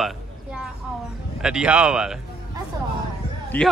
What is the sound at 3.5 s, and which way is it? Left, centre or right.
Speech, centre.